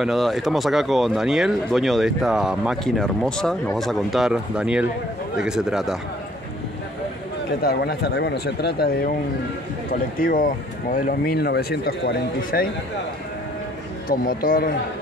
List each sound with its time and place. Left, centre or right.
0.0 s speech: centre
7.6 s speech: left
14.0 s speech: left